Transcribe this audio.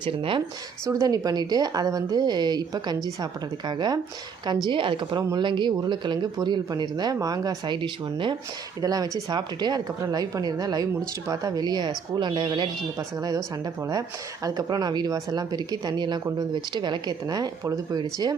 வச்சுருந்தேன். சுடுதண்ணி பண்ணிவிட்டு அதை வந்து இப்போ கஞ்சி சாப்பிட்றதுக்காக கஞ்சி, அதுக்கப்புறம் முள்ளங்கி உருளைக்கிழங்கு பொரியல் பண்ணியிருந்தேன். மாங்காய் சைட் டிஷ் ஒன்று, இதெல்லாம் வச்சு சாப்பிட்டுட்டு அதுக்கப்புறம் லைவ் பண்ணியிருந்தேன். லைவ் முடிச்சுட்டு பார்த்தா வெளியே ஸ்கூலாண்ட விளையாடிட்டு இருந்த பசங்களாம் ஏதோ சண்டை போல். அதுக்கப்புறம் நான் வீடு வாசல்லாம் பெருக்கி தண்ணியெல்லாம் கொண்டு வந்து வச்சுட்டு விளக்கேற்றினேன். பொழுது போயிடுச்சு.